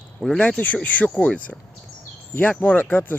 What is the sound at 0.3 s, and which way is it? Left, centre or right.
Speech, left.